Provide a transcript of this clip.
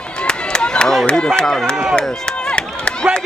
Oh, he done caught it. He done passed.